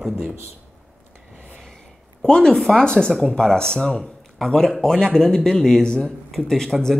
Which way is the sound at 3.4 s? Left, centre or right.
Centre.